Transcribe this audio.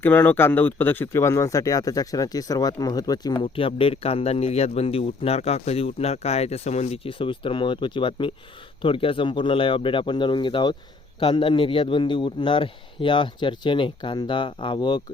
मित्रांनो, कांदा उत्पादक शेतकरी बांधवांसाठी आताच्या क्षणाची सर्वात महत्त्वाची मोठी अपडेट. कांदा निर्यात बंदी उठणार का, कधी उठणार, काय आहे त्या संबंधीची सविस्तर महत्त्वाची बातमी थोडक्यात संपूर्ण लाईव्ह अपडेट आपण जाणून घेत आहोत. कांदा निर्यात बंदी उठणार या चर्चेने कांदा आवक.